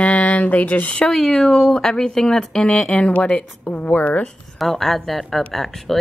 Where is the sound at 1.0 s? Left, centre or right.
Centre; by 4.3 s left.